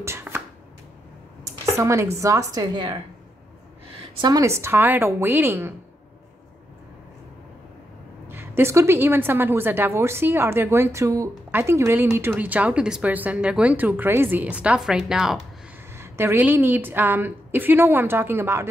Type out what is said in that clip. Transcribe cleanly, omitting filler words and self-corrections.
Someone exhausted here. Someone is tired of waiting. This could be even someone who's a divorcee, or they're going through, I think you really need to reach out to this person. They're going through crazy stuff right now. They really need, if you know who I'm talking about,